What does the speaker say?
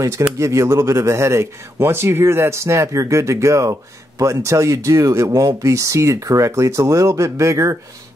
It's going to give you a little bit of a headache. Once you hear that snap, you're good to go. But until you do, it won't be seated correctly. It's a little bit bigger.